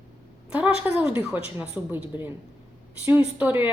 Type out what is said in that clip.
Та рашка завжди хоче нас убить, блін. Всю історію.